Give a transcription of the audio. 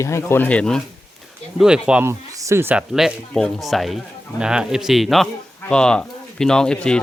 ให้คนเห็น ด้วยความซื่อสัตย์และโปร่งใสนะฮะ FC เนาะก็พี่น้อง FC.